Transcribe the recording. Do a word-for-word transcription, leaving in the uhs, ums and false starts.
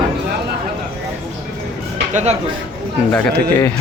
ঢাকা থেকে।